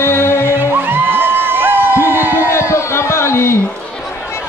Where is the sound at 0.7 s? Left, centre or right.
Right.